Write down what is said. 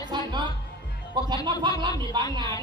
สั้นเนาะ พวกฉันมาฟังลำนี่บางหน้า